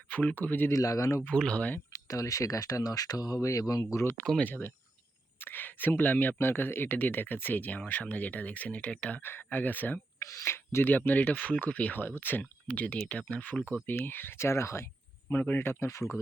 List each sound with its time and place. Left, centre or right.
0.1 s speech: left
0.7 s speech: left
1.3 s speech: centre
1.9 s speech: left
3.9 s speech: left
4.4 s speech: left
9.2 s speech: left
10.4 s speech: left
10.8 s speech: left
12.4 s speech: left
13.8 s speech: left
15.3 s speech: left
15.9 s speech: left